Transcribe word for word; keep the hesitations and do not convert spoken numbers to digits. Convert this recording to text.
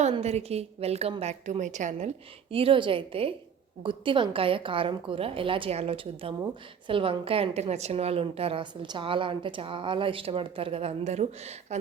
అందరికీ welcome back to my channel. ఈరోజు అయితే గుత్తి వంకాయ కారం కూర ఎలా చేయాలో చూద్దాము. అసలు వంకాయ అంటే నచ్చని వాళ్ళు ఉంటారా? అసలు చాలా అంటే చాలా ఇష్టపడతారు కదా అందరూ.